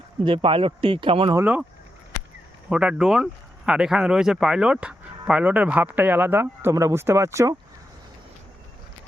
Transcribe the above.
যে পাইলটটি কেমন হলো। ওটা ড্রোন, আর এখানে রয়েছে পাইলট। পাইলটের ভাবটাই আলাদা, তোমরা বুঝতে পারছো।